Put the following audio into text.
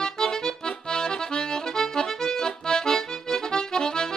(no speech)